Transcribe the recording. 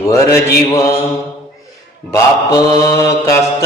वर जीव बाप कास्त.